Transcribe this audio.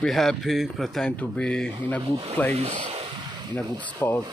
Be happy, pretend to be in a good place, in a good spot.